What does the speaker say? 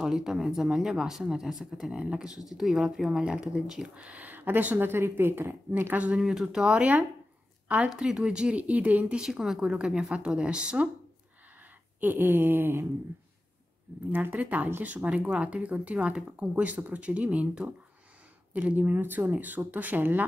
Solita mezza maglia bassa, una terza catenella che sostituiva la prima maglia alta del giro. Adesso andate a ripetere, nel caso del mio tutorial, altri due giri identici come quello che abbiamo fatto adesso e in altre taglie, insomma regolatevi, continuate con questo procedimento delle diminuzioni sotto ascella.